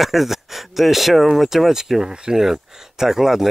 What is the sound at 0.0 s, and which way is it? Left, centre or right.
Speech, centre.